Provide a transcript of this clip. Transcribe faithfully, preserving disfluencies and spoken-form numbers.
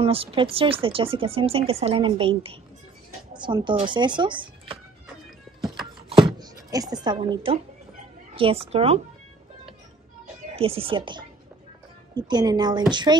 Unos Spritzers de Jessica Simpson que salen en veinte. Son todos esos. Este está bonito. Yes Girl. diecisiete. Y tienen Ellen Tracy.